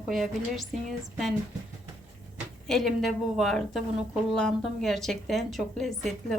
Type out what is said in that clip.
Koyabilirsiniz. Ben elimde bu vardı. Bunu kullandım. Gerçekten çok lezzetli.